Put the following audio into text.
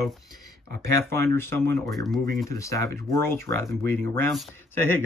Pathfinder someone, or you're moving into the Savage Worlds rather than waiting around. Say, hey